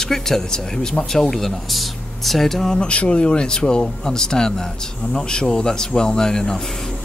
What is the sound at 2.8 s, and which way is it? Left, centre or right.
Speech, left.